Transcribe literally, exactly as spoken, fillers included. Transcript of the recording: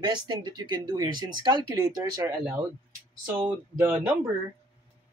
Best thing that you can do here, since calculators are allowed, so the number